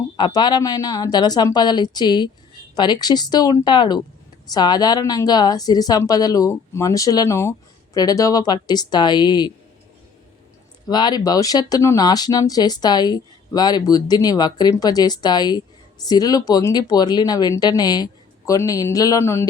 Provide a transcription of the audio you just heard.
అపారమైన ధన సంపదలిచ్చి పరీక్షిస్తూ ఉంటాడు. సాధారణంగా సిరి సంపదలు మనుషులను పెడదోవ పట్టిస్తాయి. వారి భవిష్యత్తును నాశనం చేస్తాయి. వారి బుద్ధిని వక్రింపజేస్తాయి. సిరులు పొంగి పొర్లిన వెంటనే కొన్ని ఇండ్లలో నుండి.